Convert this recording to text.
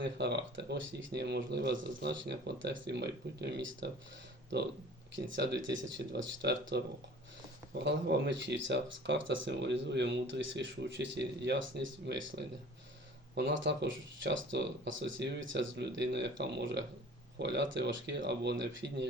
Характер. Ось їхнє можливе зазначення в контексті майбутнього міста до кінця 2024 року. Королева мечів. Ця карта символізує мудрість, рішучість і ясність мислення. Вона також часто асоціюється з людиною, яка може ухваляти важкі або необхідні.